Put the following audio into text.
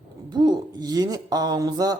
Bu yeni ağımıza.